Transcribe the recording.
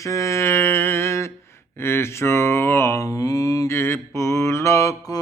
এসো অঙ্গে পুলক।